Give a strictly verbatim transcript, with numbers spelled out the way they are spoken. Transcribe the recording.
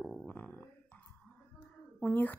У них.